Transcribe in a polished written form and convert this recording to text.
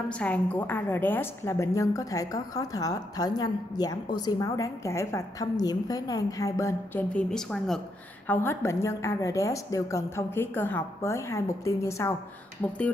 Lâm sàng của ARDS là bệnh nhân có thể có khó thở, thở nhanh, giảm oxy máu đáng kể và thâm nhiễm phế nang hai bên trên phim X-quang ngực. Hầu hết bệnh nhân ARDS đều cần thông khí cơ học với hai mục tiêu như sau. Mục tiêu.